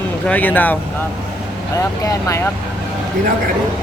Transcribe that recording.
ใช่ไหมเกณฑ์ดาว ครับอะไรครับแก้ใหม่ครับ กินเอาไก่ดิ